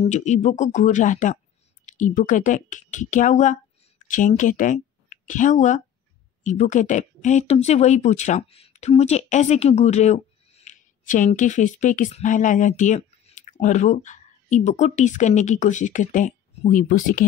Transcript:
जो ईबो को घूर रहा था। ईबो कहता है क्या हुआ? चैंग कहता है क्या हुआ? ईबो कहता है मैं तुमसे वही पूछ रहा हूँ, तुम मुझे ऐसे क्यों घूर रहे हो? चैंग के फेस पे एक स्माइल आ जाती है और वो ईबो को टीज करने की कोशिश करता है। वो ईबो से कहता